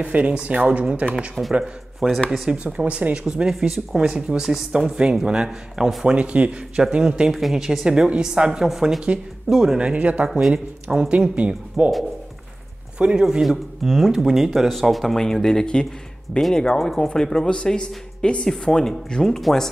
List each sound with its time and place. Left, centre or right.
0.0 s speech: right
1.6 s speech: centre
2.5 s speech: right
3.3 s speech: centre
9.8 s speech: right
13.0 s speech: centre